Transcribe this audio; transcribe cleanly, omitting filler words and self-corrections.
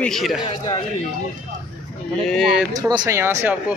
भी खीरा। ये थोड़ा सा यहाँ से आपको।